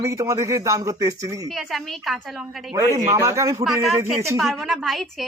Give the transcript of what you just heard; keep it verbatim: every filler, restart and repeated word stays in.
আমি কি তোমাদেরকে দান করতে এসেছি নাকি? ঠিক আছে, আমি এই কাঁচা লঙ্কাটাই মোটামুটি মামাকে আমি ফুটিয়ে রেখে পাকা খেতে দিয়েছি। পারবো না ভাই।